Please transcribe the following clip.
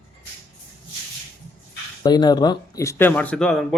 Liner ಇಷ್ಟೇ ಮಾಡಿಸಿದ್ದು. ಅದನ್ನು.